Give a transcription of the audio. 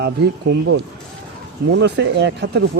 নাভি কম্বল মনে হচ্ছে এক হাতের উপর।